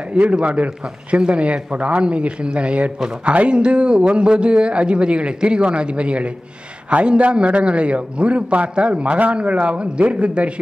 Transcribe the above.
ஈடுபாடு இருக்கும், சிந்தனை ஏற்படும், ஆன்மீக சிந்தனை ஏற்படும். 5, 9 அதிபதிகளை, திரிகோண அதிபதிகளை 5ஆம் இடங்களையோ குரு பார்த்தால் மகான்களாகவும் தீர்க்க தரிசி.